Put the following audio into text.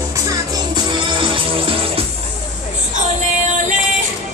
Ole, ole.